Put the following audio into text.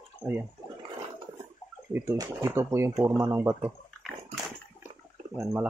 Ayan. Ito po yung forma ng bato. Ayan, malaki.